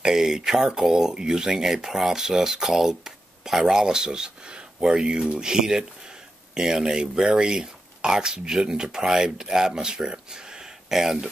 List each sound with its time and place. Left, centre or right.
0.0 s speech: centre
3.7 s speech: centre
10.9 s speech: centre